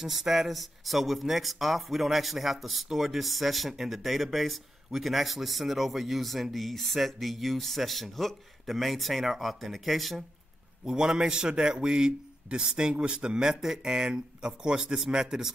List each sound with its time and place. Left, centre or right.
0.0 s speech: centre
10.9 s a man's voice: centre
13.6 s speech: centre
13.9 s a man's voice: right